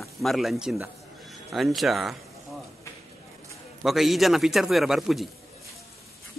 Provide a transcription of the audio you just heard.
ಮರ್ಲ ಅಂಚಿಂದ ಅಂಚ ಬೊಕ ಈ ಜನ ಪಿಕ್ಚರ್ ತೂಯರ ಬರ್ಪುಜಿ.